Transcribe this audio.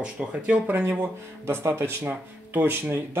Что хотел про него, достаточно точный.